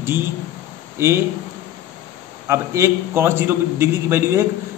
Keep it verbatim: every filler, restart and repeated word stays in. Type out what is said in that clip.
D A. अब एक cos zero degree की वैल्यू एक।